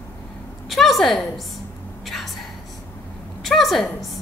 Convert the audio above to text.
Trousers, trousers, trousers.